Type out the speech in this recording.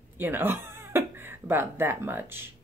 You know, about that much.